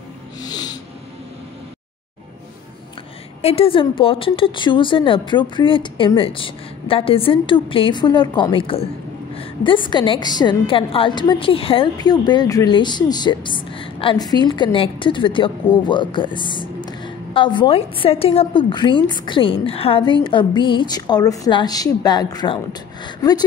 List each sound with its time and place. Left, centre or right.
0.4 s music: centre
3.4 s a woman's voice: left